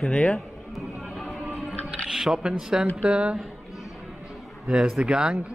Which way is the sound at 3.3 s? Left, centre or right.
Centre.